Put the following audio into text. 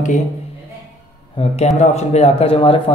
के camera option पे जाकर जो हमारे फ़ोन।